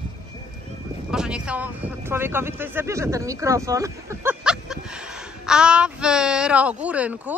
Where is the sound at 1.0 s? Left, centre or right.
Centre.